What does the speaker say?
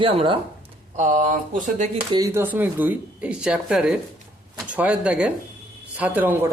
আমরা কোষে দেখি 23.2 এই চ্যাপ্টারের 6-এর দাগের 7-এর অঙ্কটা।